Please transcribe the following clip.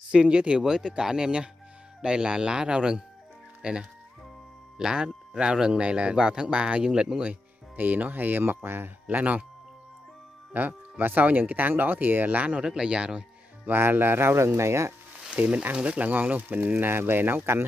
Xin giới thiệu với tất cả anh em nha. Đây là lá rau rừng. Đây nè. Lá rau rừng này là vào tháng 3 dương lịch mọi người thì nó hay mọc lá non. Đó, và sau những cái tháng đó thì lá nó rất là già rồi. Và là rau rừng này á thì mình ăn rất là ngon luôn. Mình về nấu canh.